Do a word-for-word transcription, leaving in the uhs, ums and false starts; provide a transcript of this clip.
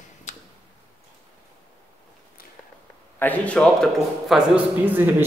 A gente opta por fazer os pisos e revestimentos.